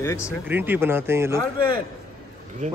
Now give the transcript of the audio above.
Green tea बनाते हैं ये लोग।